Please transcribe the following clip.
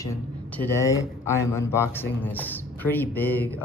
Today I am unboxing this pretty big